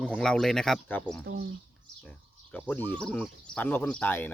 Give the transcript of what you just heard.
ของเราเลยนะครับ ครับผม ตรง ก็พอดีเพิ่นฝันว่าเพิ่นตายนะ